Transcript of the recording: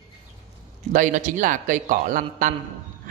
Đây nó chính là cây cỏ lăn tăn.